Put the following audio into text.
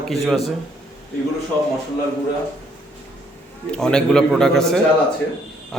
কিছু আছে। এগুলো সব মশলার গুঁড়া। অনেকগুলো প্রোডাক্ট আছে। চাল আছে।